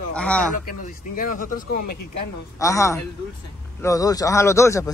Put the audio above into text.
Ajá. O sea, lo que nos distingue a nosotros como mexicanos. Ajá. El dulce. Los dulces, ajá, los dulces, pues.